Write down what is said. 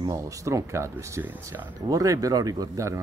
Modo stroncato e silenziato. Vorrei però ricordare una